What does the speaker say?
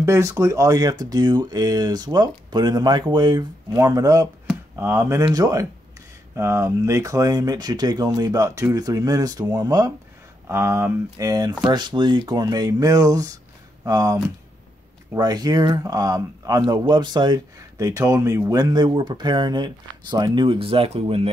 Basically, all you have to do is, well, put it in the microwave, warm it up, and enjoy. They claim it should take only about 2 to 3 minutes to warm up. And Freshly Gourmet Meals, right here on the website, they told me when they were preparing it, so I knew exactly when.